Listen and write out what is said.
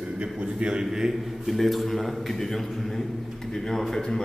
Des produits dérivés de l'être humain qui devient cloné, qui devient en fait une